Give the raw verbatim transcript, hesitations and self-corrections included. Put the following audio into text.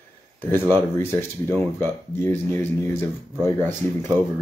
There is a lot of research to be done. We've got years and years and years of ryegrass and even clover.